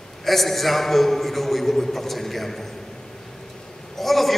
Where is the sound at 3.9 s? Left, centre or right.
Centre.